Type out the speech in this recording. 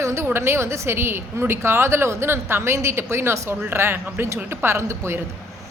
வந்து உடனே வந்து சரி உன்னுடைய காதலை வந்து நான் தமயந்திட்ட போய் நான் சொல்கிறேன் அப்படின்னு சொல்லிட்டு பறந்து போயிடுது.